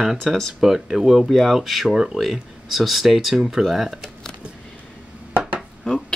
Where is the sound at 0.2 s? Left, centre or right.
Centre.